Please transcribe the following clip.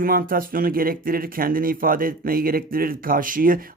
Argümantasyonu gerektirir, kendini ifade etmeyi gerektirir, karşıyı